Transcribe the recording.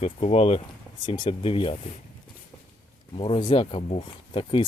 Святкували 79-й. Морозяка був такий.